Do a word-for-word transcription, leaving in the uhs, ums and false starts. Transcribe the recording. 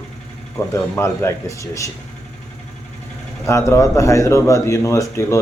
కొంత mall practice చేసి. ఆ తర్వాత హైదరాబాద్ యూనివర్సిటీలో.